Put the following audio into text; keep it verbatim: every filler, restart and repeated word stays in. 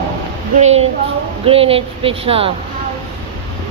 Greenwich, Greenwich Pizza.